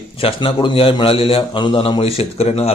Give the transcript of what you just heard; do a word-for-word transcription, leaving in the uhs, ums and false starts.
शासनाकडून या मिळालेल्या अनुदानामुळे शेतकऱ्यांना.